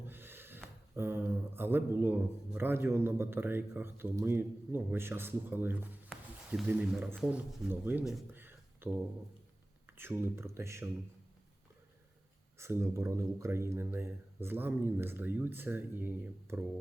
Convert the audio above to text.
Але було радіо на батарейках, то ми, ну, весь час слухали єдиний марафон, новини, то чули про те, що Сили оборони України не зламні, не здаються, і про